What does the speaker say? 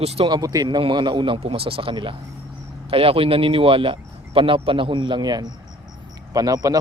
Gustong abutin ng mga naunang pumasa sa kanila. Kaya ako'y naniniwala, panapanahon lang yan. Panapanahon.